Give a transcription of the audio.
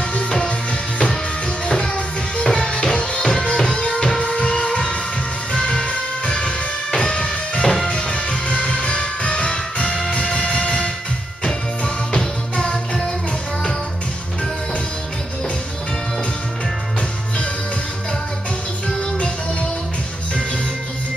奇跡信じるよ、好きだって言ってるよ。うさぎとくまのぬいぐるみ、ぎゅっと抱きしめて、好き好き。